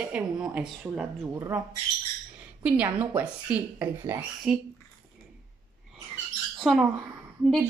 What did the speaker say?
E uno è sull'azzurro, quindi hanno questi riflessi. Sono dei